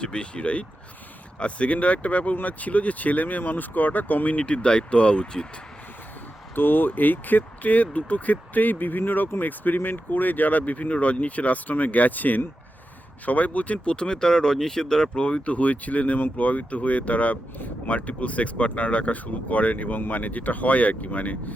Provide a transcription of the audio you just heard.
বেশি, রাইট? আর সেকেন্ড একটা ব্যাপার ওনার ছিল যে ছেলে মেয়ে মানুষ করাটা কমিউনিটির দায়িত্ব হওয়া উচিত। তো এই ক্ষেত্রে দুটো ক্ষেত্রেই বিভিন্ন রকম এক্সপেরিমেন্ট করে যারা বিভিন্ন রজনীশের আশ্রমে গেছেন, সবাই বলছেন প্রথমে তারা রজনীশের দ্বারা প্রভাবিত হয়েছিলেন এবং প্রভাবিত হয়ে তারা multiple sex partner রাখা শুরু করেন এবং মানে যেটা হয় আর কি, মানে।